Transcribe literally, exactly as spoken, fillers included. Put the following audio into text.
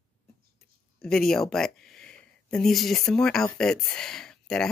video, but then these are just some more outfits that I